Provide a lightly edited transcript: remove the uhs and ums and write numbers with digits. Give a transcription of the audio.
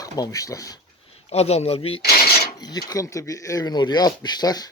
Bakmamışlar. Adamlar bir yıkıntı bir evin oraya atmışlar.